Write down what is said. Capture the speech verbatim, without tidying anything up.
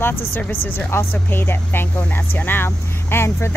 Lots of services are also paid at Banco Nacional. And for